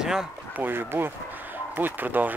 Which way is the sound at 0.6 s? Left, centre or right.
Right.